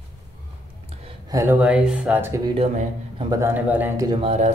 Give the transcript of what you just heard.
Hello guys, आज के video में हम बताने वाले हैं कि जो महाराष्ट्र।